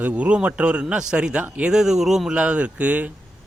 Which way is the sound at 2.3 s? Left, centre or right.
Centre.